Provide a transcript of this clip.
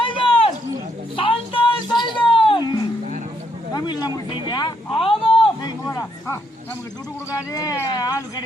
செய்வேன், சண்டை செய்வேன். தமிழ் நமக்கு செய்வியா? ஆமாம். இங்க வாடா. நமக்கு துட்டு கொடுக்காதே ஆள்.